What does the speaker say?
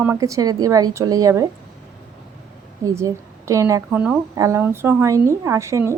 আমাকে ছেড়ে দিয়ে বাড়ি চলে যাবে। এই যে ট্রেন এখনও অ্যানাউন্সও হয়নি, আসেনি।